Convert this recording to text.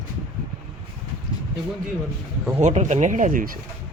એ કોણ? હોટલ તો નેહડા જેવી છે.